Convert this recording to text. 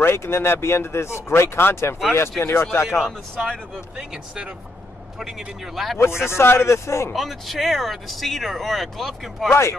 Break, and then that'd be end of this great content for ESPNNewYork.com. On the side of the thing instead of putting it in your lap. What's the side of the thing? On the chair or the seat or a glove compartment. Right.